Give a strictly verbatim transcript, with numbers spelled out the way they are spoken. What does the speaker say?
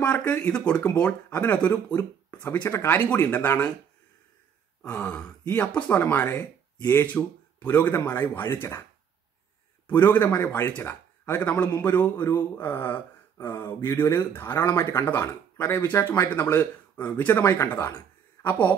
Mark ഇത് കൊടുക്കുമ്പോൾ അതിനകത്തൊരു ഒരു സവിശേഷ കാര്യം കൂടിയുണ്ട്. എന്താണ്? ആ ഈ അപ്പസ്തോലന്മാരെ യേശു പുരോഹിതന്മാരായി വാഴിച്ചതാ, പുരോഹിതന്മാരെ വാഴിച്ചതാ. അതൊക്കെ നമ്മൾ മുമ്പൊരു ഒരു വീഡിയോയിൽ ധാരാളമായിട്ട് കണ്ടതാണ്, വളരെ വിശേഷമായിട്ട് നമ്മൾ വിശദമായി കണ്ടതാണ്. അപ്പോൾ